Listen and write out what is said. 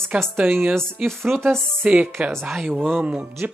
Castanhas e frutas secas. Ai, eu amo. De